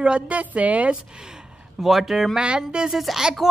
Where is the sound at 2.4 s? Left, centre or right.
Right.